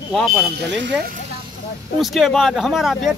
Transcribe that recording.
वहाँ पर हम चलेंगे। उसके बाद हमारा।